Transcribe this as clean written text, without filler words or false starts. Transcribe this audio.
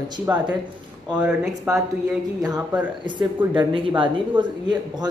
अच्छी बात है। और नेक्स्ट बात तो ये है कि यहाँ पर इससे कोई डरने की बात नहीं, because ये बहुत।